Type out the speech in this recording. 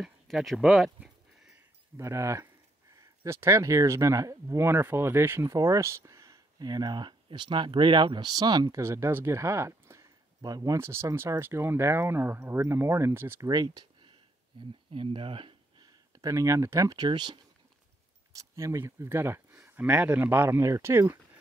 Got your butt. But this tent here has been a wonderful addition for us. And it's not great out in the sun because it does get hot. But once the sun starts going down or in the mornings, it's great. And depending on the temperatures. And we've got a mat in the bottom there too.